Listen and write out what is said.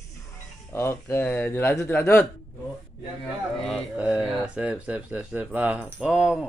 Oke, dilanjut, dilanjut. Oke, sip, sip, sip, sip lah. Pong.